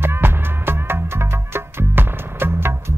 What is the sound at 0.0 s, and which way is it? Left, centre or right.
Music, right.